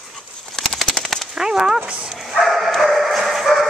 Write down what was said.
Hi, Rox.